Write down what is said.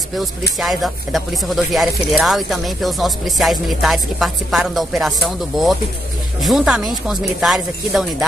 Pelos policiais da Polícia Rodoviária Federal e também pelos nossos policiais militares que participaram da operação do BOPE, juntamente com os militares aqui da unidade.